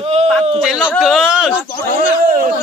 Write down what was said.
Ntses loj kawg.